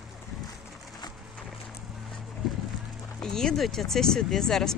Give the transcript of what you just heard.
Їдуть оце сюди. Зараз.